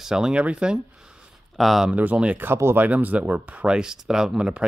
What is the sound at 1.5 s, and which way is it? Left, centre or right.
Speech, centre.